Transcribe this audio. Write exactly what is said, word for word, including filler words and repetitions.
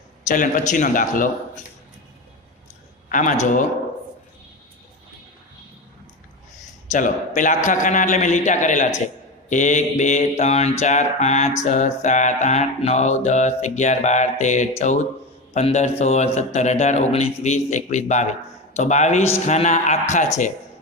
ચલો, પછીનો દાખલો. આમાં જુઓ. ચલો, પેલા આખા ખાના એટલે મેં લીટા કરેલા છે. એક, બે, ત્રણ, ચાર, પાંચ, છ, સાત, આઠ, નવ, દસ, અગિયાર, બાર, તેર, ચૌદ, પંદર, સોળ, સત્તર, અઢાર, ઓગણીસ, વીસ, એકવીસ, બાવીસ. તો બાવીસ ખાના આખા છે.